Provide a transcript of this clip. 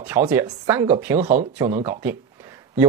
调节三个平衡就能搞定。有。